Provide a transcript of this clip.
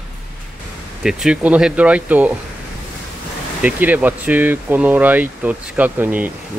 で、中古のヘッドライト、できれば中古のライト近くに。